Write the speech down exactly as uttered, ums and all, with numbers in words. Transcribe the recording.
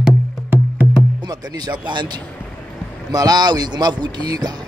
Umaganiza bwanji Malawi kumavutika?